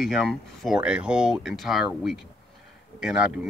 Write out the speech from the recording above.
Him for a whole entire week. And I do